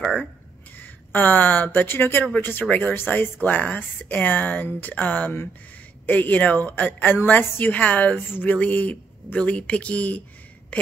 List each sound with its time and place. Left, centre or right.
0.7 s speech: left